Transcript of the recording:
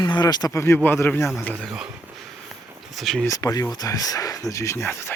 No reszta pewnie była drewniana, dlatego to, co się nie spaliło, to jest do dziś dnia tutaj.